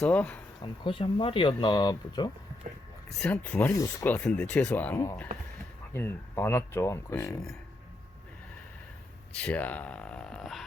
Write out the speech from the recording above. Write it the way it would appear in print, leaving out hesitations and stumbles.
암컷이 한 마리였나 보죠? 글쎄 한 두 마리 넣었을 것 같은데 최소한. 아, 하긴 많았죠, 암컷이. 자.